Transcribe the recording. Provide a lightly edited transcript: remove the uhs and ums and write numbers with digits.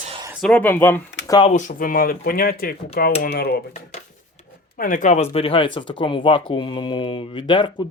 Зробимо вам каву, щоб ви мали поняття, яку каву вона робить. У мене кава зберігається в такому вакуумному відерку.